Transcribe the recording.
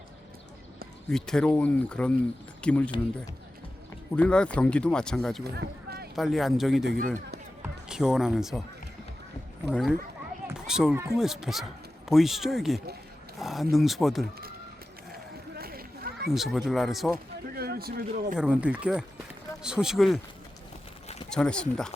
위태로운 그런 느낌을 주는데 우리나라 경기도 마찬가지고요. 빨리 안정이 되기를 기원하면서 오늘 북서울 꿈의 숲에서 보이시죠 여기? 능수버들 아래서 여러분들께 소식을 전했습니다.